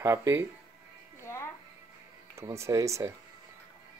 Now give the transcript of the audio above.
Happy? Yeah. ¿Cómo se dice?